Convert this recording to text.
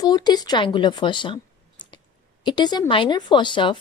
Fourth is triangular fossa. It is a minor fossa.